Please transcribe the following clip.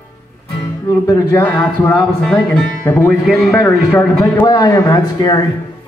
A little bit of John, that's what I was thinking. The boy's getting better. He's starting to think the way I am. That's scary.